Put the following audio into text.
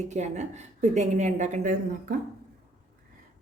അപ്പോൾ ഇതെങ്ങനെയാണ് ഉണ്ടാക്കേണ്ടതെന്ന് നോക്കാം.